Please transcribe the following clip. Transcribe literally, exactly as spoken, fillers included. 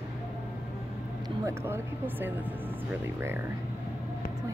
And look, a lot of people say that this is really rare. It's only